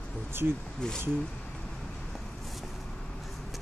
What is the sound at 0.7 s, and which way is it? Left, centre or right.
Speech, centre.